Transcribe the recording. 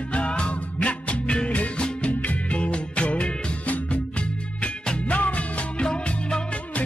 Not too many people go. No, no, lonely.